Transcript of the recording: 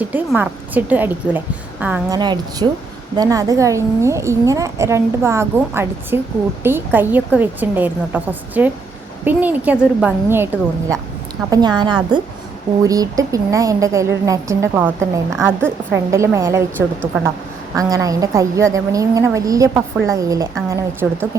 മറിച്ചിട്ട് അടിക്കൂലേ, അങ്ങനെ അടിച്ചു. Then അത് കഴിഞ്ഞ് ഇങ്ങനെ രണ്ട് ഭാഗവും അടിച്ച് കൂട്ടി കൈയൊക്കെ വെച്ചിട്ടുണ്ടായിരുന്നു കേട്ടോ ഫസ്റ്റ്. പിന്നെ എനിക്കതൊരു ഭംഗിയായിട്ട് തോന്നിയില്ല. അപ്പം ഞാനത് ഊരിയിട്ട് പിന്നെ എന്റെ കയ്യിലൊരു നെറ്റിന്റെ ക്ലോത്ത് ഉണ്ടായിരുന്നു, അത് ഫ്രണ്ടിൽ മേലെ വെച്ച് കൊടുത്തു കണ്ടോ. അങ്ങനെ അതിന്റെ കയ്യും അതേപോലെ ഇങ്ങനെ വലിയ പഫുള്ള കയ്യിലെ അങ്ങനെ വെച്ച് കൊടുത്തു.